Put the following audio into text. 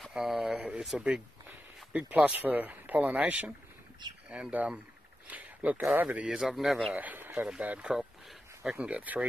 It's a big, big plus for pollination. And look, over the years, I've never had a bad crop. I can get 3